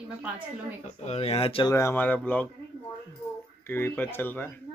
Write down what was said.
मैं 5 kilo makeup. और यहाँ चल रहा है हमारा ब्लॉग, टीवी पर चल रहा है।